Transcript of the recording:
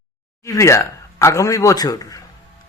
আইনজীবীরা আগামী বছর।